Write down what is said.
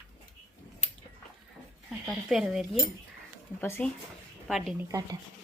પર પહેરવે દઈએ, પછી પાડીની કાઢે.